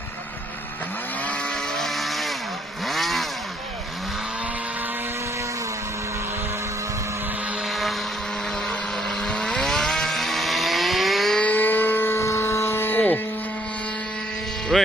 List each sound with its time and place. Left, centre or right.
1.3 s vehicle: centre
2.8 s motorcycle: centre
7.7 s vehicle: centre
9.0 s vehicle: centre
11.3 s motorboat: centre
14.7 s a sound: centre